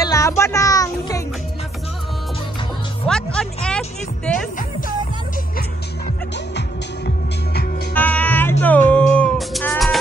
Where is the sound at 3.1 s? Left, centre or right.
Centre.